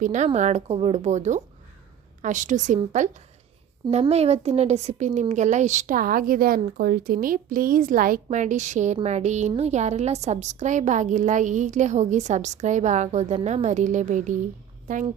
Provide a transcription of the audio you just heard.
ಮಾಡ್ಕೊಬಿಡ್ಬೋದು, ಅಷ್ಟು ಸಿಂಪಲ್. ನಮ್ಮ ಇವತ್ತಿನ ರೆಸಿಪಿ ನಿಮಗೆಲ್ಲ ಇಷ್ಟ ಆಗಿದೆ ಅಂದ್ಕೊಳ್ತೀನಿ. ಪ್ಲೀಸ್ ಲೈಕ್ ಮಾಡಿ, ಶೇರ್ ಮಾಡಿ. ಇನ್ನೂ ಯಾರೆಲ್ಲ ಸಬ್ಸ್ಕ್ರೈಬ್ ಆಗಿಲ್ಲ, ಈಗಲೇ ಹೋಗಿ ಸಬ್ಸ್ಕ್ರೈಬ್ ಆಗೋದನ್ನು ಮರೀಲೇಬೇಡಿ. Thank.